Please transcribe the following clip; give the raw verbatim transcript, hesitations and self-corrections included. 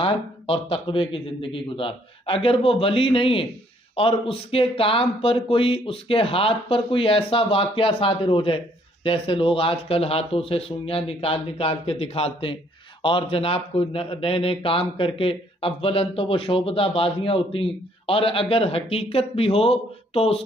और तकवे की ज़िंदगी गुजार। अगर वो वली नहीं है और उसके काम पर कोई, उसके हाथ पर कोई ऐसा वाक़या सादिर हो जाए, जैसे लोग आजकल हाथों से सुइयां निकाल निकाल के दिखाते हैं और जनाब कोई नए नए काम करके, अव्वलन तो वो शोबदा बाजियाँ होती हैं, और अगर हकीकत भी हो तो उस।